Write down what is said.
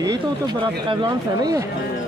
यही तो बर्फ एवलांच है ना ये।